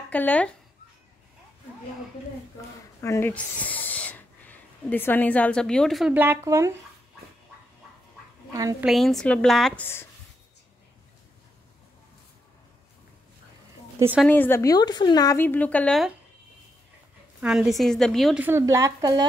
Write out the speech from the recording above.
Color, and it's this one is also beautiful black one and plains blacks. This one is the beautiful navy blue color and this is the beautiful black color.